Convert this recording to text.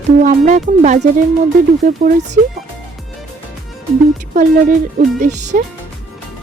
তো আমরা এখন বাজারের মধ্যে ঢুকে পড়েছি বিউটি পার্লারের উদ্দেশ্যে।